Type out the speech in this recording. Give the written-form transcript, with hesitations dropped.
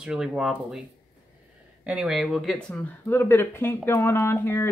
Really wobbly. Anyway, we'll get some little bit of pink going on here.